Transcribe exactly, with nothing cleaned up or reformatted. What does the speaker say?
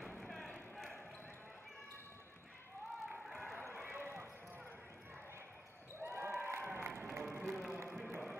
Martina Pika.